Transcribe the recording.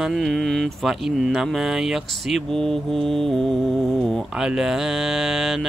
فإنما يكسبه على.